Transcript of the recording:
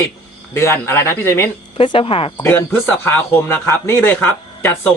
10 เดือนอะไรนะพี่เจมิน พฤษภาคม เดือนพฤษภาคมนะครับ นี่เลยครับ จัดส่ง